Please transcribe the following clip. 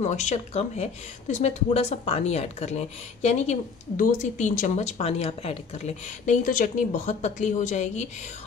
Moisture कम है तो इसमें थोड़ा सा पानी ऐड कर लें, यानी कि 2 से 3 चम्मच पानी आप ऐड कर लें, नहीं तो चटनी बहुत पतली हो जाएगी।